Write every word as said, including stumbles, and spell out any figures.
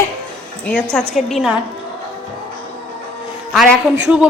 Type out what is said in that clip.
এই হচ্ছে আজকের ডিনার। আর এখন শুভ।